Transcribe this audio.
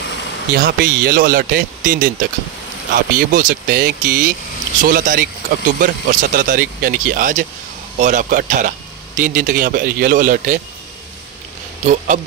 यहाँ पे yellow alert है 3 दिन तक। आप ये बोल सकते हैं कि 16 तारीख अक्टूबर और 17 तारीख यानी कि आज और आपका 18, 3 दिन तक यहाँ पे येलो अलर्ट है। तो अब।